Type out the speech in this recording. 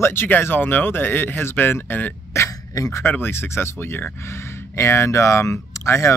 Let you guys all know that it has been an incredibly successful year. And I have